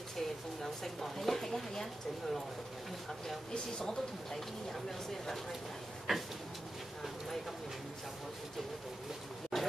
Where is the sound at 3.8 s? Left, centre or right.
Centre.